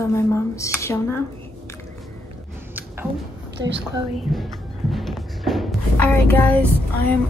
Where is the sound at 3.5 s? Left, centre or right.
Right.